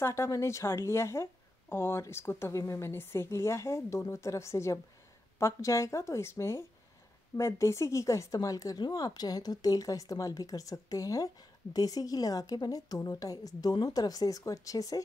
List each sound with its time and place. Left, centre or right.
0.0 s a woman's voice: left